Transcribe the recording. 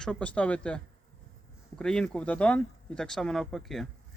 Якщо поставити українку в Дадан і так само навпаки.